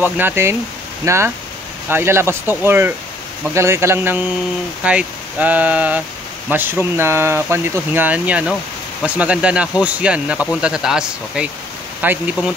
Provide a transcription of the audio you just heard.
Huwag natin na ilalabas to or maglalagay ka lang ng kahit mushroom na kwan dito, hingaan niya, no? Mas maganda na hose yan na papunta sa taas, okay? Kahit hindi pumunta.